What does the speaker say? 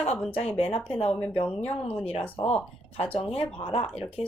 문장이 맨 앞에 나오면 명령문이라서 가정해봐라 이렇게.